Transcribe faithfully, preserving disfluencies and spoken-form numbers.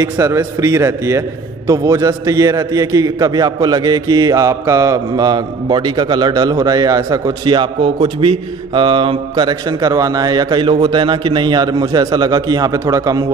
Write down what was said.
एक service free रहती है। तो वो जस्ट ये रहती है कि कभी आपको लगे कि आपका बॉडी का कलर डल हो रहा है या ऐसा कुछ, या आपको कुछ भी करेक्शन करवाना है, या कई लोग होते हैं ना कि नहीं यार मुझे ऐसा लगा कि यहाँ पे थोड़ा कम हुआ।